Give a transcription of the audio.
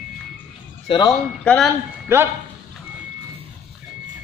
Serong kanan, gerak.